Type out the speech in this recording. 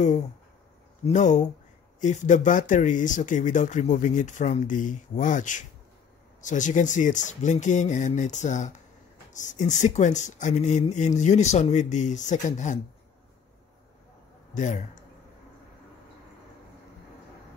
Know if the battery is okay without removing it from the watch. So as you can see, it's blinking and it's in sequence, I mean in unison with the second hand there.